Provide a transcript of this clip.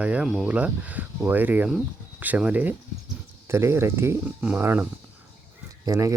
ಮೂಲ ವೈರಿಯಂ ಕ್ಷಮಲೆ ತಲೆ ರತಿ ಮಾರಣಂ. ಎನಗೆ.